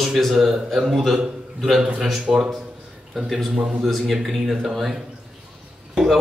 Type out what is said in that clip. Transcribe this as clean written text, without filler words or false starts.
Fez a muda durante o transporte, portanto temos uma mudazinha pequenina também. A